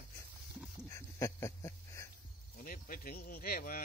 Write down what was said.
วันนี้ไปถึงกรุงเทพมา